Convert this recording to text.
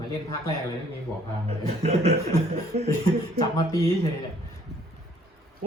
มือนเล่นภาคแรกเลยไม่มีบวกพลังเลย จับมาตีเฉยเลย